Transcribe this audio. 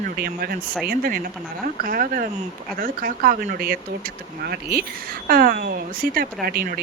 மகன் சயந்தன் என்ன பண்ணாராம், காகம், அதாவது காக்காவினுடைய தோற்றத்துக்கு மாறி சீதா பிராட்டியினுடைய